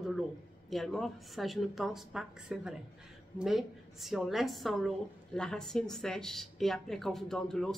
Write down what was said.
De l'eau et elle meurt, ça je ne pense pas que c'est vrai. Mais si on laisse sans l'eau, la racine sèche et après quand vous donne de l'eau,